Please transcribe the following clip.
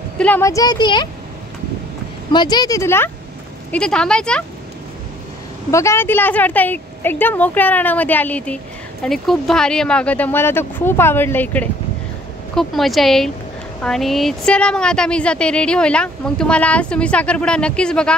तुला मजा येते? मजा येते तुला इथे थांबायचं? बघा ना, तिला असं वाटतं एकदम मोकळ्या रानामध्ये आली ती आणि खूप भारी आहे मागं तर. मला तर खूप आवडलं इकडे, खूप मजा येईल. आणि चला मग आता मी जाते रेडी व्हायला. मग तुम्हाला आज तुम्ही साखरपुडा नक्कीच बघा.